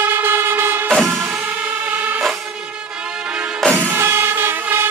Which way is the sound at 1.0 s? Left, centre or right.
Right.